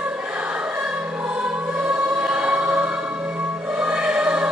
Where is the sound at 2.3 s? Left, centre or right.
Right.